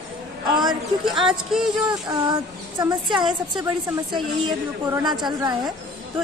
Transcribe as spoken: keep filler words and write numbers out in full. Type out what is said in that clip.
और क्योंकि आज की जो आ, समस्या है, सबसे बड़ी समस्या यही है जो कोरोना चल रहा है, तो।